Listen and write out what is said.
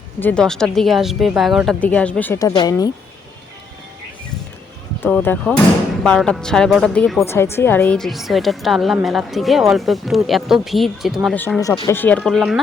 যে 10টার দিকে আসবে বা 11টার দিকে আসবে সেটা দেয়নি। তো দেখো 12টা 12:30টার দিকে পৌঁছাইছি। আর এই সোয়েটারটা আনলাম মেলার থেকে, অল্প একটু, এত ভিড় যে তোমাদের সঙ্গে সবটাই শেয়ার করলাম না।